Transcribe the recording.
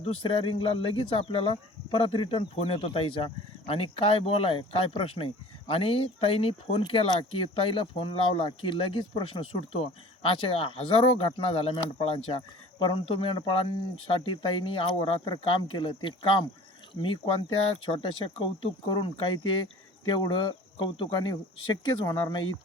दुसऱ्या रिंगला लगेच आपल्याला परत रिटर्न फोन येतो ताईचा आणि काय बोलाय, काय प्रश्न आहे. आणि ताईनी फोन केला की, ताईला फोन लावला की लगेच प्रश्न सुटतो. अशा हजारो घटना झाल्या मेंढपाळांच्या, परंतु मेंढपाळांसाठी ताईनी अहोरात्र काम केलं. ते काम मी कोणत्या छोट्याशा कौतुक करून काही ते तेवढं कौतुकाने शक्यच होणार नाही.